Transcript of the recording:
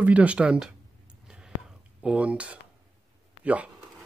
Widerstand. Und ja.